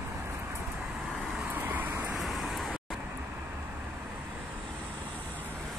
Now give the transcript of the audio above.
(no speech)